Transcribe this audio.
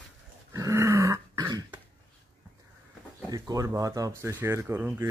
एक और बात आपसे शेयर करूं कि।